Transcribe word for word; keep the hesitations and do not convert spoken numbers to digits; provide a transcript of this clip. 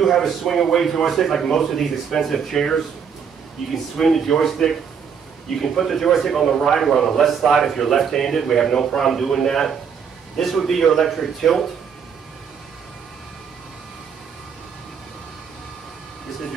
Have a swing away joystick like most of these expensive chairs. You can swing the joystick. You can put the joystick on the right or on the left side if you're left-handed. We have no problem doing that. This would be your electric tilt. This is